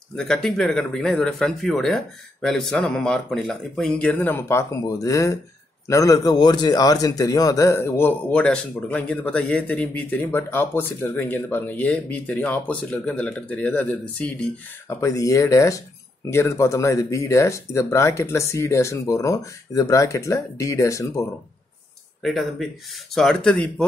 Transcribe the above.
இந்த கட்டிங் பிளேயரை கண்டுபிடிக்கணும். இதோட ஃப்ரண்ட் வியூவோடைய வேல்யூஸ்லாம் நம்ம மார்க் பண்ணிடலாம். இப்போ இங்கேருந்து நம்ம பார்க்கும்போது நடுவில் இருக்க ஆரிஜின் தெரியும், அதை ஓ டேஷ்னு போட்டுக்கலாம். இங்கேருந்து பார்த்தா ஏ தெரியும், பி தெரியும், பட் ஆப்போசிட்ல இருக்க இங்கேருந்து பாருங்க ஏ பி தெரியும், ஆப்போசிட்ல இருக்க இந்த லெட்டர் தெரியாது, அது சிடி. அப்போ இது ஏ டேஷ், இங்கேருந்து பார்த்தோம்னா இது பி டேஷ், இதை ப்ராக்கெட்டில் சி டேஷ்னு போடுறோம், இதை ப்ராக்கெட்டில் டி டேஷ்னு போடுறோம். ரைட்டா தம்பி? ஸோ அடுத்தது இப்போ